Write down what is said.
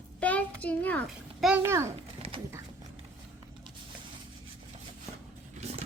빼면 여기다.